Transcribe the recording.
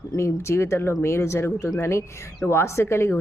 నీ జీవితంలో మేలు జరుగుతుందని నువ్వు ఆశ కలిగి.